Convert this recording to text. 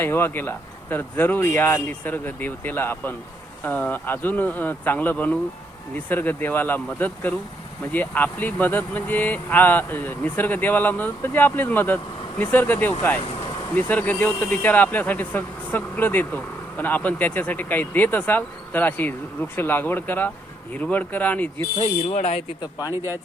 हेवा केला तर जरूर या निसर्ग देवतेला आपण अजून चांगलं बनवू, निसर्ग देवाला मदत करू. म्हणजे आपली मदत म्हणजे निसर्ग देवाला मदत म्हणजे आपलीच मदत. निसर्ग देव काय, निसर्ग देव तर बिचारा आपल्यासाठी सगळं देतो, पण आपण त्याच्यासाठी काही देत असाल तर अशी वृक्ष लागवड करा, हिरवळ करा आणि जिथं हिरवळ आहे तिथं पाणी द्यायचं.